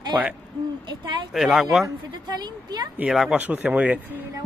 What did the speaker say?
Pues el agua. La camiseta está limpia. Y el agua sucia, muy bien. Sí, el agua.